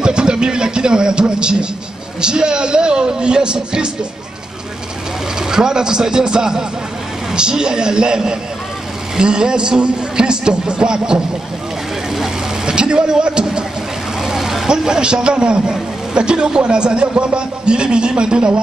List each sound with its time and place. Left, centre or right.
0.0 s a man's voice: right
5.4 s a man's voice: centre
12.6 s a man's voice: right
14.2 s vehicle: centre
14.9 s a man's voice: right